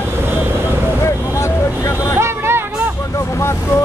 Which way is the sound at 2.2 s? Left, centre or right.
Right.